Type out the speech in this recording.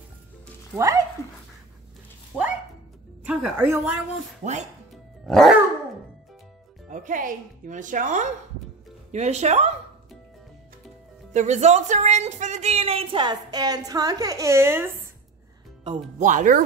What? What? Tonka, are you a water wolf? What? Okay, you want to show him? You want to show him? The results are in for the DNA test, and Tonka is a water